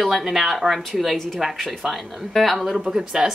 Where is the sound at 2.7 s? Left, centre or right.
Centre.